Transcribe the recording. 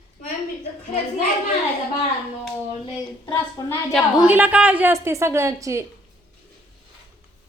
Mummy तर खरंच नाही मारायचा बाळांनो, लय त्रास पण नाही द्यावा. त्या भुंगीला काळजी असते सगळ्यांची.